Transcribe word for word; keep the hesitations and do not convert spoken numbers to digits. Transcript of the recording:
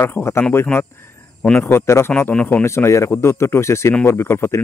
সাতানব্বৈ চনত, ঊনৈছশ তেৰ চনত, ঊনৈছশ ঊনৈছ চনত। ইয়াৰে শুদ্ধ উত্তৰটো হৈছে চি নম্বৰ বিকল্প, তিনি।